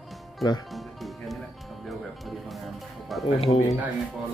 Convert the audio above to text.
นะ มันจะขี่แค่นี้แหละขับเร็วแบบพอดีพองามพอ โอ้โห เบรกได้ไงพอ